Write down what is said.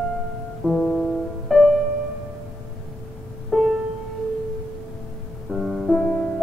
(no speech)